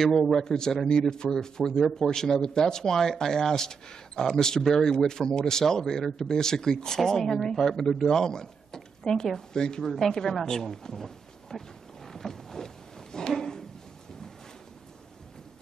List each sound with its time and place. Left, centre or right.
0.0 s speech: centre
11.5 s roaring cats: centre
12.1 s a sound: centre